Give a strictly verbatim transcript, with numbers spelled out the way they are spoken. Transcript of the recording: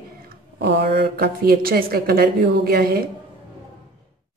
और काफ़ी अच्छा इसका कलर भी हो गया है।